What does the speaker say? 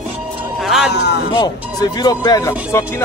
Caralho. Irmão, você virou pedra, só que na